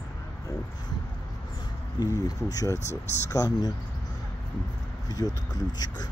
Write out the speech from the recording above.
И получается, с камня идет ключик.